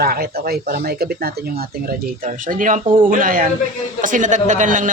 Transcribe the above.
Bracket, okay, para maikabit natin yung ating radiator. So hindi naman po huhunayan kasi nadagdagan lang.